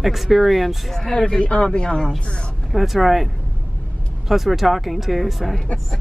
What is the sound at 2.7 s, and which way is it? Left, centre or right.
Speech, centre.